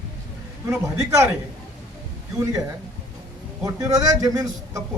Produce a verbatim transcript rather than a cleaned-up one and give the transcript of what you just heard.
ಇವನೊಬ್ಬ ಅಧಿಕಾರಿ, ಇವನಿಗೆ ಕೊಟ್ಟಿರೋದೇ ಜಮೀನು ತಪ್ಪು.